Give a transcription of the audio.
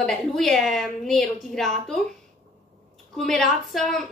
Vabbè, lui è nero tigrato. Come razza,